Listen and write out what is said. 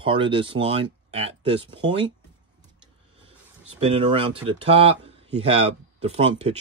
Part of this line at this point. Spin it around to the top. You have the front picture.